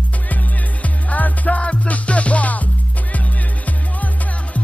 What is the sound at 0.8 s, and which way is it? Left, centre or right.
Music, left.